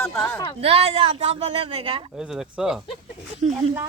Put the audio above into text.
এই যে দেখছো।